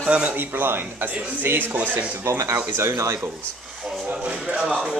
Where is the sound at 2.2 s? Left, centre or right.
Right.